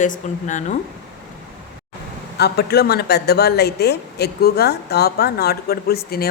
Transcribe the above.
వేసుకుంటున్నాను. అప్పట్లో మన పెద్దవాళ్ళు అయితే ఎక్కువగా తాప నాటుకోడి పులుసు తినే.